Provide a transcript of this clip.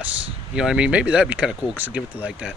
You know what I mean? Maybe that'd be kind of cool, because give it to like that.